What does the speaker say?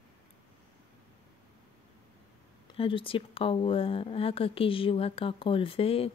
هادو تيبقاو هكا كيجيو هكا col V.